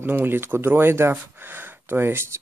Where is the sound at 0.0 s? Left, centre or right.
Right.